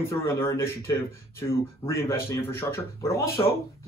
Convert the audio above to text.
Through on their initiative to reinvest in the infrastructure, but also